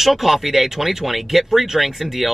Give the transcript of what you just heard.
National Coffee Day 2020. Get free drinks and deal.